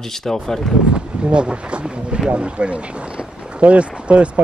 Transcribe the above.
Tę ofertę. Dzień dobry. To jest.